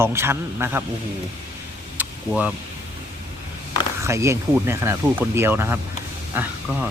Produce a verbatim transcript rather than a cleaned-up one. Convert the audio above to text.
องชั้นนะครับโอ้โห กลัว ใครแย่งพูดเนี่ยขนาดพูดคนเดียวนะครับ อ่ะก็